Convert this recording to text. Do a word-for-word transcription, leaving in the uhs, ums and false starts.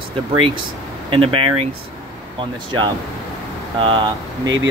The brakes and the bearings on this job. Uh, maybe.